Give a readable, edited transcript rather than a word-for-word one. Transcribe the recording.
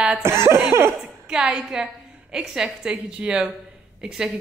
En lelijk te kijken. Ik zeg tegen Gio, ik zeg, ik